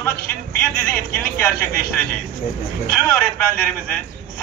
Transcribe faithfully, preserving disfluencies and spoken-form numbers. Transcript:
için bir dizi etkinlik gerçekleştireceğiz. Tüm öğretmenlerimizi